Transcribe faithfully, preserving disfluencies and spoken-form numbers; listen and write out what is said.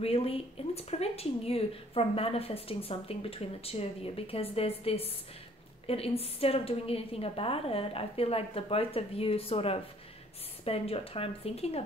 Really, and it's preventing you from manifesting something between the two of you, because there's this, and instead of doing anything about it, I feel like the both of you sort of spend your time thinking